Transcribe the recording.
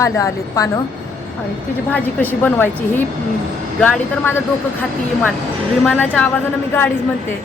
आलेत पानं. आणि तिची भाजी कशी बनवायची? ही गाडी तर माझं डोकं खाती. विमानाच्या आवाजानं मी गाडीच म्हणते.